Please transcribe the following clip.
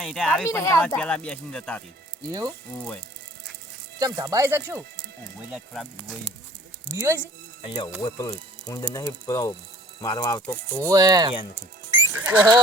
એટલે આવી પણ તમારે પેલા બેસીને જતા રહી. એવું? ઓય. ચમ ધબાઈ શકશું? ઓય લ્યા, થોડા ઓય. બીવે છે? એટલે ઓય, પેલો કુંડ નહીં, પેલો મારવા આવતો. ઓવે. એ નથી. ઓહો.